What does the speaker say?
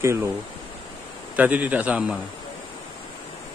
Kilo. Jadi tidak sama.